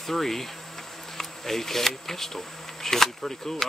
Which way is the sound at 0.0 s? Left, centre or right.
Centre.